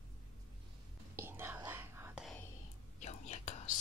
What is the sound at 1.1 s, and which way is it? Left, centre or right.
Whispering, centre.